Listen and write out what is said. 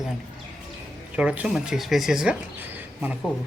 చూడొచ్చు, మంచి స్పేసియస్గా మనకు.